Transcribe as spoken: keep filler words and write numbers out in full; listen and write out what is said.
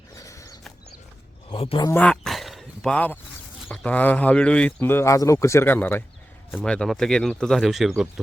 हो ब्रह्मा बाबा. आता हा व्हिडिओ इथनं आज लवकर शेअर करणार आहे आणि मैदानातल्या गेल्यानंतर झाल्यावर शेअर करतो.